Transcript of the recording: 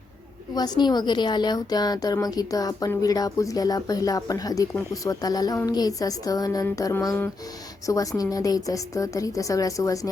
सुवासनी वगैरे आल्या होत्या. तर मग इथं आपण विडा पुजल्याला पहिला आपण हळदी कुंकू स्वतःला लावून घ्यायचं असतं, नंतर मग सुवासनींना द्यायचं असतं. तर इथं सगळ्या सुवासनी.